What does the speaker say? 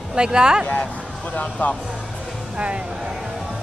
Like that? Yes. Put it on top. Alright.